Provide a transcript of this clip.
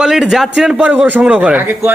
Quality যাচ্ছিলেন পরে গরু সংগ্রহ করেন। আগে।